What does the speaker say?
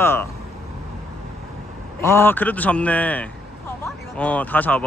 아, 그래도 잡네. 잡아? 이것도? 어, 다 잡아.